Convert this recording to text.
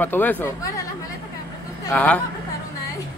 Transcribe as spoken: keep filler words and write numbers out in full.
Todo eso. ¿Se acuerdan las maletas que me prestó usted? Ajá. Yo voy a prestar una a ella.